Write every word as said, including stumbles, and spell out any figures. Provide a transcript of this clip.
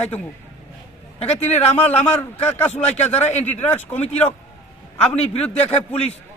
Tongo. Hingke tini rama lama kasulaika jara anti drugs committee rok aboni বিরুদ্ধে খাই police.